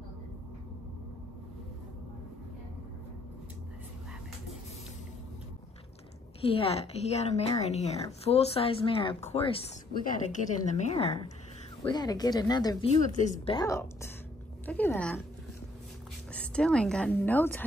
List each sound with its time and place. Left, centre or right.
6.5 s a woman's voice: centre
16.5 s a woman's voice: centre